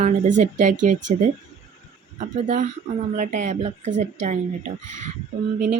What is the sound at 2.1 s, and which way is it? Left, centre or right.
Speech, right.